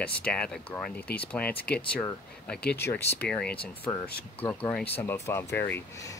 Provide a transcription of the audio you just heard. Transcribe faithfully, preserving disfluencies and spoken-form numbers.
A stab at growing these plants. Get your uh, get your experience in first, grow, growing some of uh, very